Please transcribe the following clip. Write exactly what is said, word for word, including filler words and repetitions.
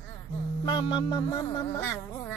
Mama, mama, mama.